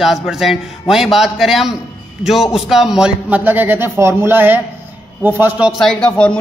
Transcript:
50%। वहीं बात करें हम जो उसका मतलब क्या कहते हैं फॉर्मूला है, वो फर्स्ट ऑक्साइड का फॉर्मूला।